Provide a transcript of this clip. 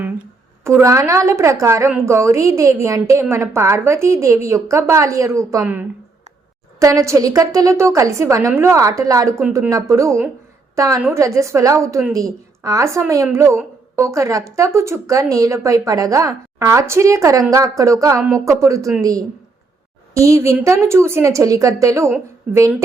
పురాణాల ప్రకారం గౌరీదేవి అంటే మన పార్వతీదేవి యొక్క బాల్య రూపం. తన చెలికత్తెలతో కలిసి వనంలో ఆటలాడుకుంటున్నప్పుడు తాను రజస్వల అవుతుంది. ఆ సమయంలో ఒక రక్తపు చుక్క నేలపై పడగా ఆశ్చర్యకరంగా అక్కడొక మొక్క పుడుతుంది. ఈ వింతను చూసిన చెలికత్తెలు వెంటనే.